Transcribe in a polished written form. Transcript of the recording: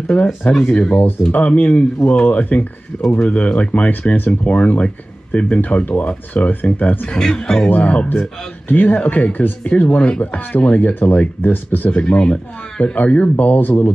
For that? How do you get your balls to? I mean, well, I think over the, like, my experience in porn, like, they've been tugged a lot, so I think that's kind of helped it. Do you have, okay, because here's one of, I still want to get to like this specific moment, but are your balls a little